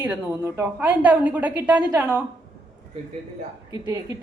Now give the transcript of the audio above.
തോന്നുന്നു കേട്ടോ. അതെന്താ ഉണ്ണിക്കൂടെ കിട്ടാഞ്ഞിട്ടാണോ? കിട്ടിയിട്ടില്ല. കിട്ടി.